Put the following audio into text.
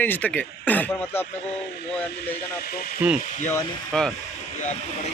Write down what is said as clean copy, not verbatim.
Range तक है? यहाँ पर मतलब अपने को वो वाली लगेगा ना आपको, ये वाली. ये आपको पड़ेगी.